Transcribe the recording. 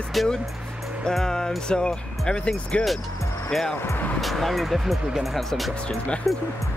Dude. So everything's good. Yeah. Now you're definitely gonna have some questions, man.